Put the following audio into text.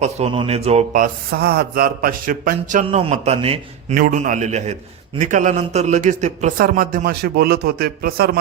सोनवणे जवळपास 6595 मताने निवडून आलेले आहेत. निकालानंतर लगेच ते प्रसारमाध्यमाशी बोलत होते. प्रसार.